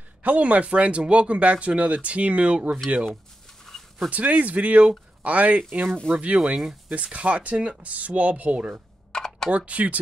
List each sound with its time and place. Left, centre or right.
0.2 s speech: right
3.6 s dog: centre
4.1 s speech: right
9.1 s computer keyboard: centre
9.5 s speech: right